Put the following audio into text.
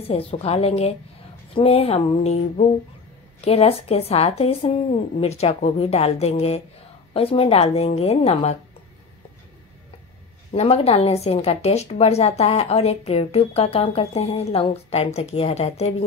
से सुखा लेंगे। इसमें हम नींबू के रस के साथ इस मिर्चा को भी डाल देंगे और इसमें डाल देंगे नमक। नमक डालने से इनका टेस्ट बढ़ जाता है और एक प्रिजर्वेटिव का काम करते हैं। लॉन्ग टाइम तक यह रहते भी।